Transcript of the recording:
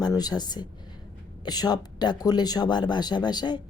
মানুষ আছে। সবটা খুলে সবার বাসা বাসায়।